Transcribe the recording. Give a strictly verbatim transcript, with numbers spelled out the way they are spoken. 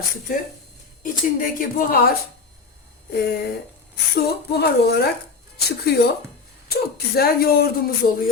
Sütü. İçindeki buhar, e, su buhar olarak çıkıyor. Çok güzel yoğurdumuz oluyor.